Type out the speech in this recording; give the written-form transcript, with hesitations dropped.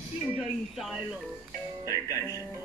又在硬塞了。在干什么？